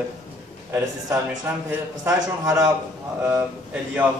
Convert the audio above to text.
ارتس اسرائیل می‌شن، پسرشون هراو الیاهو.